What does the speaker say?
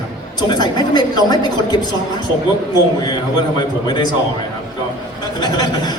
สงสัยไหมทำไมเราไม่เป็นคนเก็บซองวะ ผมก็งงเหมือนกันครับว่าทำไมผมไม่ได้ซองนะครับก็